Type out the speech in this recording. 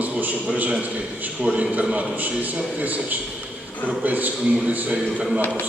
Що Бережанській школі-інтернату 60 тисяч, Коропецькому ліцею-інтернату.